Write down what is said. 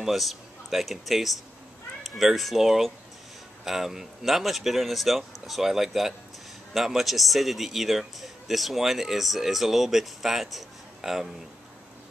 Aromas that I can taste. Very floral. Not much bitterness though, so I like that. Not much acidity either. This wine is a little bit fat.